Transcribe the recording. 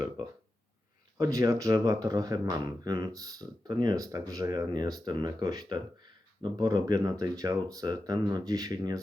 Drzewo. Choć ja drzewa trochę mam, więc to nie jest tak, że ja nie jestem jakoś ten, no bo robię na tej działce, ten no dzisiaj nie.